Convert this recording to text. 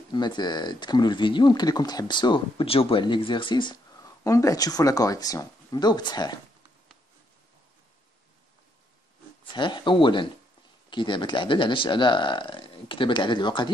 ما تكملوا الفيديو يمكن لكم تحبسوه وتجاوبوا على l'exercice ومن بعد تشوفوا la correction. نبداو بالتصحيح. تصحيح اولا كتابة الاعداد، علاش على كتابة الاعداد العقدية.